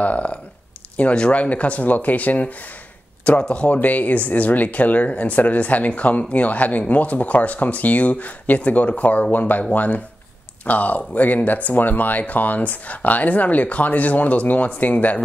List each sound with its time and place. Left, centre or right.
0.0 s speech: left